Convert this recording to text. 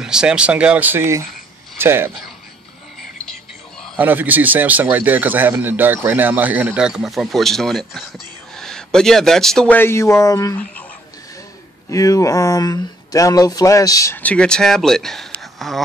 Samsung Galaxy Tab. I don't know if you can see Samsung right there because I have it in the dark right now. I'm out here in the dark on my front porch doing it. But yeah, that's the way you download Flash to your tablet. I